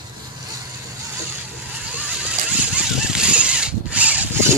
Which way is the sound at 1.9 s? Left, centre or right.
Centre.